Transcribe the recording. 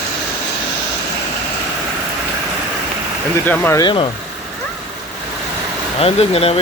എന്നിട്ടാ മഴയാണോ? അതെന്താ ഇങ്ങനെ?